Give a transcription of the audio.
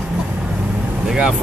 They got